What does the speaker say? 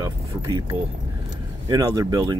For people in other buildings.